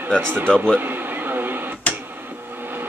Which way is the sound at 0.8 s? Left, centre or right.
Right.